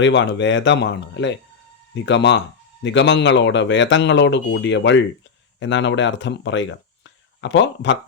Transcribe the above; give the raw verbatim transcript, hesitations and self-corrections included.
അറിവാണ്, വേദമാണ് അല്ലേ? നിഗമ, നിഗമങ്ങളോട്, വേദങ്ങളോട് കൂടിയവൾ എന്നാണ് അവിടെ അർത്ഥം പറയുക. അപ്പോൾ ഭക്തി.